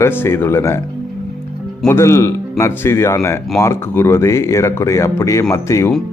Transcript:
செய்துள்ளன. முதல் நற்செய்தியான மார்க் கூறுவதை ஏறக்குறைய அப்படியே மத்தேயுவும்